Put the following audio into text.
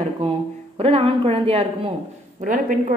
இருக்கும்? ஒருவேளை ஆண் குழந்தையா இருக்குமோ? ஒருவேளை பெண்.